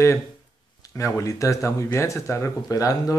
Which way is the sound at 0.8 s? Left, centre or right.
Left.